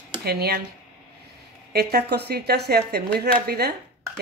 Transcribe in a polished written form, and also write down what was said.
Genial. Estas cositas se hacen muy rápidas.